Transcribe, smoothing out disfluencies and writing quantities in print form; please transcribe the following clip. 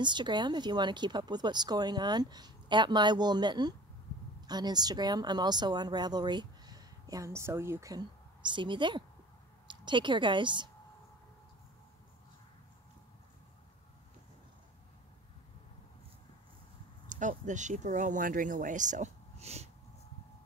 Instagram if you want to keep up with what's going on, at MyWoolMitten on Instagram. I'm also on Ravelry, and so you can see me there. Take care, guys. Oh, the sheep are all wandering away, so.